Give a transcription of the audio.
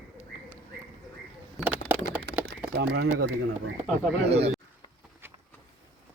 സാമ്പ്രാണി കത്തിക്കണം. അപ്പം.